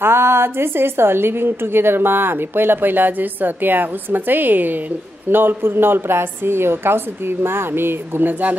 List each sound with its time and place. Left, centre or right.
0.0 s a woman's voice: right